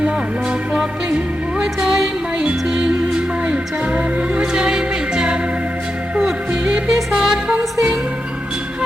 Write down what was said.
ล่อหลอกหลอกกลิ้งหัวใจไม่จริงไม่จำหัวใจไม่จำ พูดผีปีศาจคงสิง